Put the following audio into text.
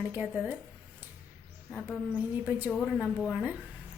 കാണിക്കാത്തത്. അപ്പം ഇനിയിപ്പം ചോറുണ്ണാൻ പോവാണ്.